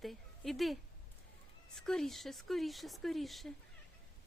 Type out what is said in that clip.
Іди. Скоріше, скоріше, скоріше.